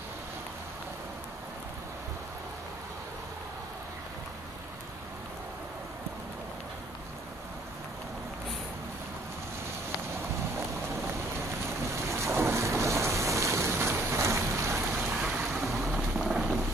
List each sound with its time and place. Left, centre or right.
11.1 s vehicle: right
15.1 s boat: centre